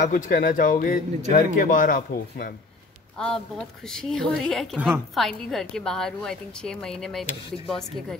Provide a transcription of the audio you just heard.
कुछ कहना चाहोगे, घर के बाहर आप हो मैम? बहुत खुशी हो रही है कि मैं फाइनली घर के बाहर हूँ। I think 6 महीने मैं बिग बॉस के घर।